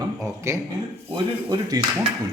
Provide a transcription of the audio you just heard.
Okay. ഇത് ഒരു teaspoon.